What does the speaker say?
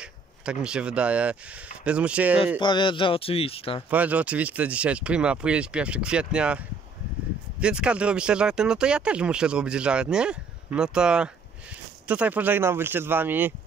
Tak mi się wydaje. Więc muszę. To jest prawie, że oczywiste. Prawie, że oczywiste, dzisiaj jest prima aprilis, 1 kwietnia. Więc każdy robi sobie żarty, no to ja też muszę zrobić żart, nie? No to tutaj pożegnam się z wami.